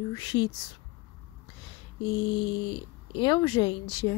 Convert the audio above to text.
Shih Tzu. E eu, gente,